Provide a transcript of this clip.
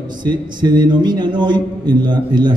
Se denominan hoy en la